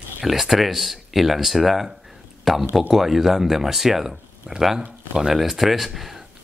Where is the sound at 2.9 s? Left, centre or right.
Centre.